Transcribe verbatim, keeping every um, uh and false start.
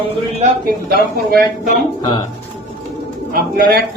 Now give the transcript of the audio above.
আলহামদুলিল্লাহ, কিন্তু দাম পড়বে একদম হ্যাঁ। আপনার এক।